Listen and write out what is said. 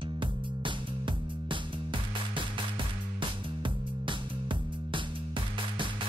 (no speech)